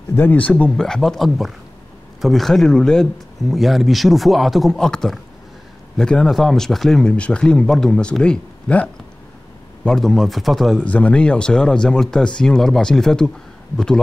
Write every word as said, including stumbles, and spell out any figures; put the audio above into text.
ده بيصيبهم باحباط أكبر، فبيخلي الولاد يعني بيشيلوا فوق عاتقهم أكتر. لكن أنا طبعا مش بخليهم مش بخليهم برضه من المسؤولية، لا، برضه في الفترة الزمنية قصيرة زي ما قلت ثلاث سنين ولا أربع سنين اللي فاتوا بطولات.